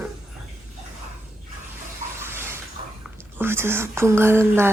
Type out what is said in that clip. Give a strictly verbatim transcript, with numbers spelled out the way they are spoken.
우주 소풍 가는 날.